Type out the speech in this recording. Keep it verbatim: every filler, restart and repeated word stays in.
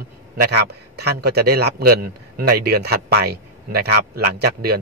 นะครับท่านก็จะได้รับเงินในเดือนถัดไปนะครับหลังจากเดือน